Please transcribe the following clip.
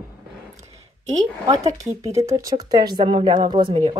І отакий підліточок теж замовляла в розмірі.